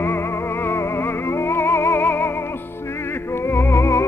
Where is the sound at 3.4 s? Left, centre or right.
Left.